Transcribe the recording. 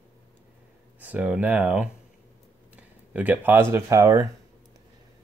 So now you'll get positive power.